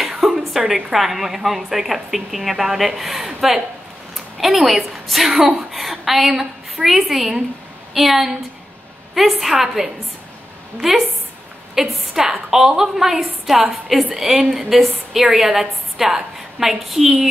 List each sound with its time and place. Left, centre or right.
0.2 s a sound: centre
0.9 s a woman's voice: centre
12.2 s a woman's voice: centre